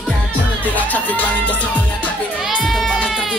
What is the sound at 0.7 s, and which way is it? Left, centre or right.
Music, left.